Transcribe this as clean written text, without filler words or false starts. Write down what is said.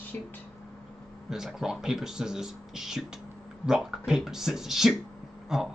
Shoot. It was like rock, paper, scissors, shoot. Rock, paper, scissors, shoot. Oh.